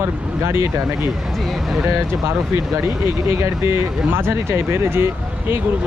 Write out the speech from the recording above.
গাড়ি এটা নাকি? এটা হচ্ছে 12 ফিট গাড়ি। এই গাড়িতে মাঝারি টাইপের যে এই গরুগুলো।